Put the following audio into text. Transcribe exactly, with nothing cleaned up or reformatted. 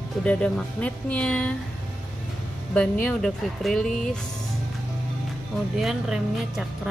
Udah ada magnetnya, bannya udah quick release, kemudian remnya cakram.